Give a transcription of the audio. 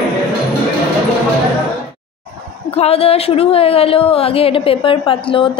খাওয়া দাওয়া শুরু হয়ে গেল। আগে এটা পেপার পাতলো।